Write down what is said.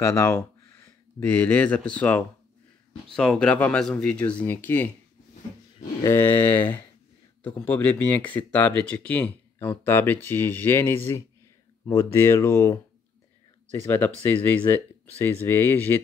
Canal. Beleza, pessoal? Pessoal, vou gravar mais um videozinho aqui. Tô com um probleminha com esse tablet aqui. É um tablet Genesis, modelo, não sei se vai dar pra vocês verem aí,